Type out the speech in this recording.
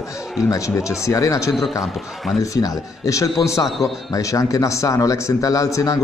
Il match invece si arena a centrocampo, ma nel finale esce il Ponsacco, ma esce anche Nassano, l'ex Entella alza in angolo.